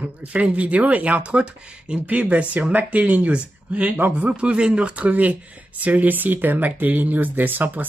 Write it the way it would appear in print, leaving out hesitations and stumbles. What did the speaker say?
Faire une vidéo et entre autres une pub sur MacTélé News. Oui. Donc vous pouvez nous retrouver sur le site MacTélé News de 100%